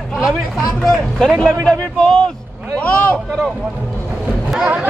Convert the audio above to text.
Sir एक लवी डबी pose. करो।